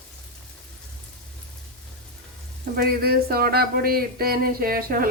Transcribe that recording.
അപ്പോൾ ഇത് സോഡാപ്പൊടി ഇട്ടതിന് ശേഷമുള്ള.